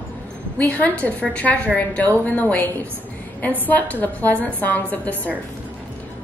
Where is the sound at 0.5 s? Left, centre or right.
Centre.